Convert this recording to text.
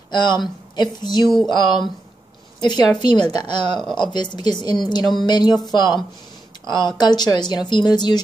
If you are female, obviously, because in many of cultures, females usually